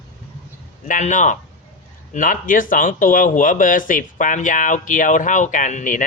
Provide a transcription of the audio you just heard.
ด้านนอก น็อตยึด2ตัวหัวเบอร์10ความยาวเกลียวเท่ากันนี่นะ